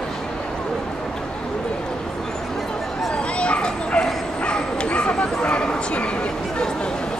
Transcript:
Собака, наверное, мучение.